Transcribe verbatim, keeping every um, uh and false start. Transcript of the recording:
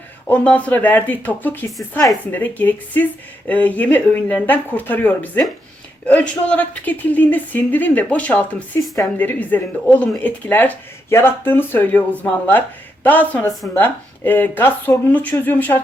Ondan sonra verdiği tokluk hissi sayesinde de gereksiz e, yeme öğünlerinden kurtarıyor bizi. Ölçülü olarak tüketildiğinde sindirim ve boşaltım sistemleri üzerinde olumlu etkiler yarattığını söylüyor uzmanlar. Daha sonrasında e, gaz sorununu çözüyormuş.